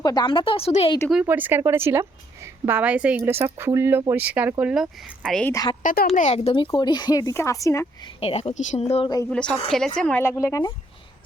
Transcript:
আমরা তো শুধু এইটুকুই পরিষ্কার করেছিলাম, বাবা এসে এইগুলো সব খুললো, পরিষ্কার করলো। আর এই ধারটা তো আমরা একদমই করি, এদিকে আসি না। এই দেখো কি সুন্দর এইগুলো সব ফেলেছে ময়লাগুলো এখানে।